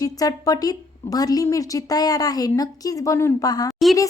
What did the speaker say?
चटपटीत भरली मिरची तयार आहे. नक्कीच बनवून पहा. ही.